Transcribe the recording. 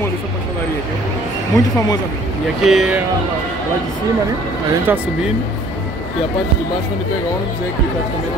Essa pastelaria aqui, muito famosa mesmo. E aqui é lá de cima, né? A gente tá subindo. E a parte de baixo onde pega ônibus é aqui praticamente.